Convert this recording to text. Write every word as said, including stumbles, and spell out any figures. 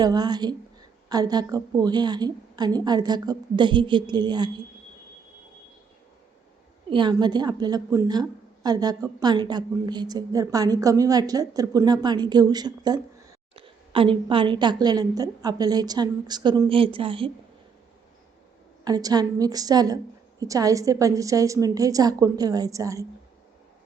रवा आहे, अर्धा कप पोहे आहे आणि अर्धा कप दही घेतलेले आहे. यामध्ये आपल्याला पुन्हा अर्धा कप पाणी टाकून घ्यायचं आहे. जर पाणी कमी वाटलं तर पुन्हा पाणी घेऊ शकतात. आणि पाणी टाकल्यानंतर आपल्याला हे छान मिक्स करून घ्यायचं आहे. आणि छान मिक्स झालं की चाळीस ते पंचेचाळीस मिनटे झाकून ठेवायचं आहे.